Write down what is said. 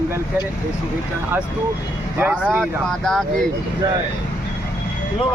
મંગલ કરે એ શુભેચ્છા. અસ્તુ, જય શ્રી રામ. માતા કી.